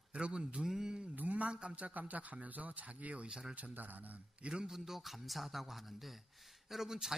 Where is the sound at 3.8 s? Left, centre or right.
Right.